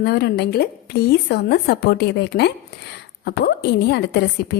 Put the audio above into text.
ുണ്ടെങ്കിൽ please ഒന്ന് support ചെയ്തേക്കണേ. അപ്പോൾ ഇനി അടുത്ത റെസിപ്പി.